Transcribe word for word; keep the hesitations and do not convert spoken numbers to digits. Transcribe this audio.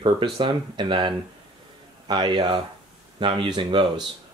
Repurpose them, and then I uh, now I'm using those.